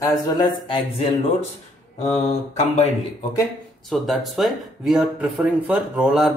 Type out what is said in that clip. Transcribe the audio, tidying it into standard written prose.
as well as axial loads combinedly. Okay, so that's why we are preferring for roller